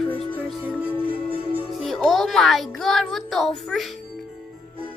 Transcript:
First person. See, oh my god, what the frick?